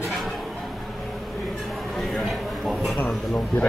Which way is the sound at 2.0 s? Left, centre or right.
Centre.